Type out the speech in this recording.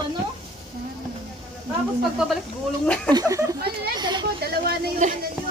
Ano? Tapos pagbabalik, gulong na. Ano na, dalawa na yung ano.